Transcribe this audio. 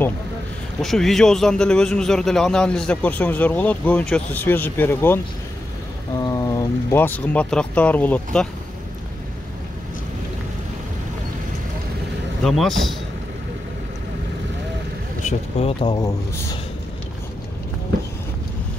Сом. Ушу видеобуздан деле өзүңүздөр деле анализдеп көрсөңүздөр болот. Көбүнчөсү свежий перегон, баасы кымбатырактар болот да. Дамас көрсөтүп коет абыбыз.